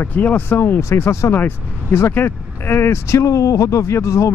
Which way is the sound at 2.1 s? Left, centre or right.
Left.